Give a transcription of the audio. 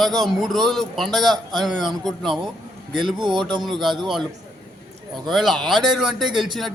3 రోజులు పండగ అని మేము అనుకుంటున్నాము. గెలుపు ఓటములు కాదు, వాళ్ళు ఒకవేళ ఆడారు అంటే గెలిచినట్టు.